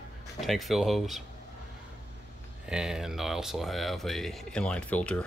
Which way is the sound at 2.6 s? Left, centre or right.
Centre.